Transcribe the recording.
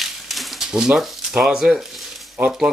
Bunlar taze Atlantik.